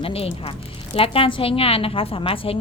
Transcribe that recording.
นั่นเองค่ะ และการใช้งานนะคะสามารถใช้